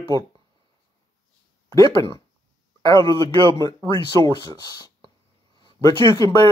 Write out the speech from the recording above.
Dipping out of the government resources. But you can be